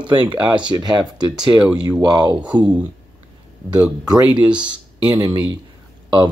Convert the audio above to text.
Think I should have to tell you all who the greatest enemy of